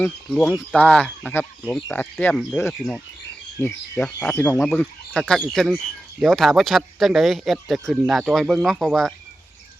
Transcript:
หลวงตานะครับ หลวงตาแต้มเด้อพี่น้อง นี่เดี๋ยวพาพี่น้องมาเบิ่งคักๆอีกเทื่อนึง เดี๋ยวถ้าบ่ชัดจังใดแอดจะขึ้นหน้าจอให้เบิ่งเนาะ เพราะว่า